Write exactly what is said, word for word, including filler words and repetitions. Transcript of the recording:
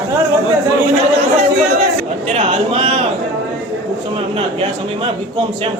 અત્યારે હાલમાં ટૂંક સમય, હમણાં ગયા સમયમાં બીકોમ સેમ.